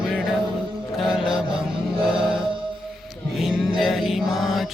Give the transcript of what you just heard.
Utkal Banga Vindhya.